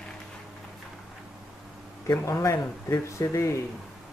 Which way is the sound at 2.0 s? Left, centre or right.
Left.